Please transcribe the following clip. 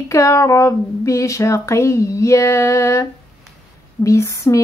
رب شقيا. بسم.